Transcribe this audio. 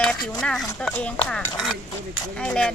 ผิวหน้าของตัวเองค่ะ ให้แล